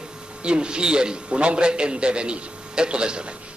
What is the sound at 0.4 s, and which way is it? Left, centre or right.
A man's voice, right.